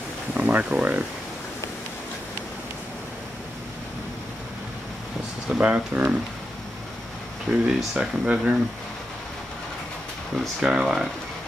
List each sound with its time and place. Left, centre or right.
0.3 s a sound: right
0.7 s speech: right
5.5 s speech: right
7.6 s speech: centre
10.6 s speech: centre